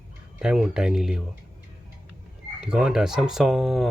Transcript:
တိုင်းပုံတိုင်းနည်းလေးပေါ့။ဒီကောင်ကဒါ Samsung။